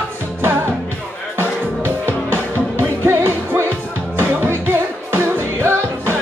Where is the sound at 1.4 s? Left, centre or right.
Right.